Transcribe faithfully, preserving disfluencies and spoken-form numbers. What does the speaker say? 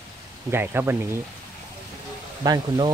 ใหญ่ครับวันนี้ บ้านคุณโน